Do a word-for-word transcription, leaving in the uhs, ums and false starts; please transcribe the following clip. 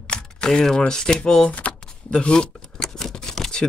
Then you're gonna wanna staple the hoop to